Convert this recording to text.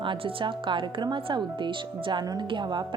आजचा कार्यक्रमाचा उद्देश जाणून घ्यावा.